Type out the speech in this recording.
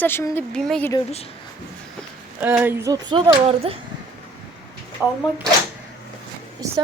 Şimdi BİM'e giriyoruz. 130'a da vardı. Almak.